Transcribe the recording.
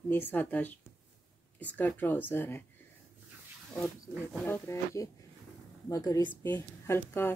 में सादा इसका ट्राउज़र है और लग रहा है ये, मगर इसमें हल्का।